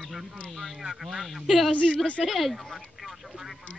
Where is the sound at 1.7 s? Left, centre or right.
Left.